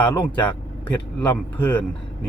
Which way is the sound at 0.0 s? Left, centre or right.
Centre.